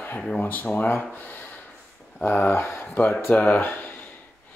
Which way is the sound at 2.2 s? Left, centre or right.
Left.